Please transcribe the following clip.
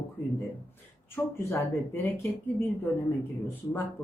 Okuyun derim. Çok güzel ve bereketli bir döneme giriyorsun. Bak.